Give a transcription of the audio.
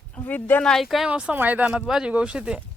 विद्या नाईक आहे मस्त मैदानात भाजी गौशी ते.